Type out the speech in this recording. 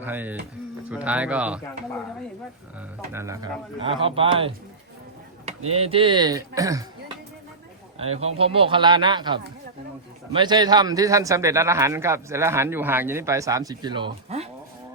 ให้สุดท้ายก็ นั่นแหละครับเอาเข้าไป นี่ที่ ไอของพระโมคคัลลานะครับ ไม่ใช่ถ้ำที่ท่านสำเร็จอรหันต์ครับเสร็จอรหันต์อยู่ห่างจากนี้ไป 30 กิโล